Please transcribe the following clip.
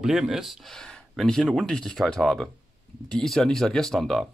Problem ist, wenn ich hier eine Undichtigkeit habe, die ist ja nicht seit gestern da.